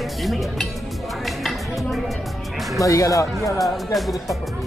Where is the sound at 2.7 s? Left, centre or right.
Left.